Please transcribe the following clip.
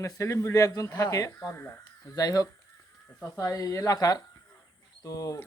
সেলিম বলে একজন থাকে। যাই হোক, চাচা এই এলাকার তো।